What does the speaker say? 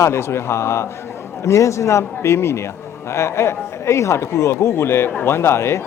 လဲဆိုတဲ့ဟာကအမြဲစဉ်းစားပေးမိနေတာ။အဲ့ဟာတခုတော့ကိုယ့်ကိုယ်လည်းဝမ်းသာတယ်။